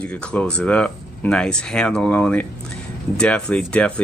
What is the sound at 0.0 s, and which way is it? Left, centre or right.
Speech, centre.